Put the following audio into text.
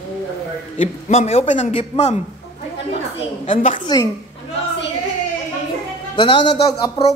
Ma'am, i-open ang gift, ma'am. Unboxing. Unboxing. Unboxing. Tanaw na to, approve.